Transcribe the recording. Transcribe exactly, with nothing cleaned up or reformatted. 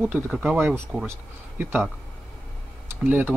И какова его скорость. Итак, для этого